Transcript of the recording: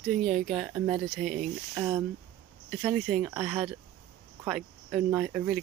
Doing yoga and meditating. If anything, I had quite a really